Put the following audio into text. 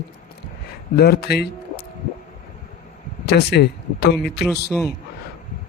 દર થઈ જશે. તો મિત્રો, શું?